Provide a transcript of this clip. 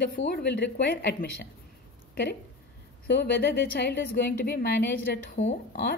The food will require admission, correct? So whether the child is going to be managed at home or